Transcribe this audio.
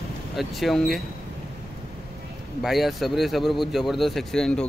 अच्छे होंगे। भाई आज सबरे सबरे बहुत ज़बरदस्त एक्सीडेंट हो।